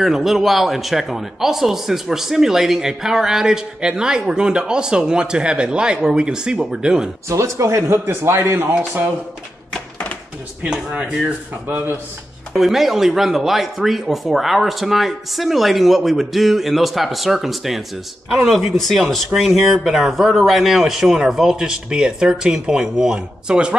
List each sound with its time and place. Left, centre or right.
0.0 s speech: centre
7.2 s speech: right
8.0 s a man's voice: right
10.6 s speech: right
12.5 s speech: centre